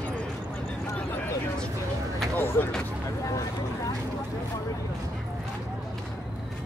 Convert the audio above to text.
Oh, 100%.